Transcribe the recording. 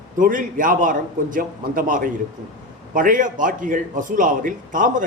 தொழில் வியாபாரம் கொஞ்சம் மந்தமாக இருக்கும். பழைய பாக்கிகள் வசூலாவதில் தாமதம்.